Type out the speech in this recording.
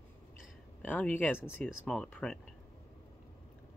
I don't know if you guys can see the smaller print.